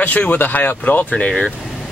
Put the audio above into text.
Especially with a high output alternator.